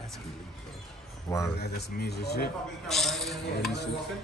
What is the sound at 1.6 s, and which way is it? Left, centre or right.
Speech, left.